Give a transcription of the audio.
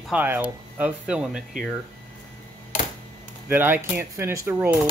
Pile of filament here that I can't finish the roll.